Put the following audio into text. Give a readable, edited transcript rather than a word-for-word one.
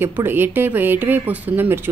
ఎప్పుడు ఎటువైపు వస్తుందో మీరు.